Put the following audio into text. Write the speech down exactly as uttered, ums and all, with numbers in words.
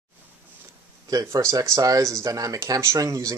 Okay, first exercise is dynamic hamstring using